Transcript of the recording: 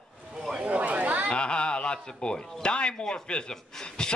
Boys. Lots of boys. Dimorphism.